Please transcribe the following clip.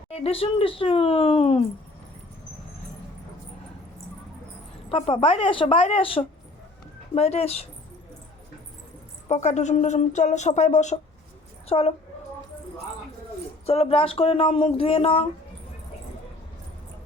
ডুসুম ডুসুম। পাপা বাইরে এসো, বাইরে এসো, বাইরে এসো। পোকা ডুসুম ডুসুম। চলো সবাই বসো, চলো চলো, ব্রাশ করে নাও, মুখ ধুয়ে নাও।